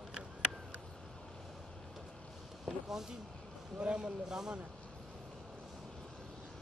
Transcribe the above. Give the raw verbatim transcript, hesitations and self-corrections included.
ये कौन सी? ब्राह्मण। ब्राह्मण है।